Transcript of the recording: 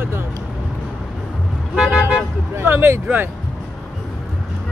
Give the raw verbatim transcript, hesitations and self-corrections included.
Down. Put the other one to dry. Come make it dry.